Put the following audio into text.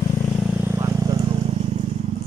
Pantul.